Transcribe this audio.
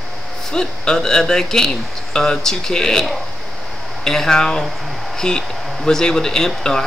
foot of that game, 2K8, and how he was able to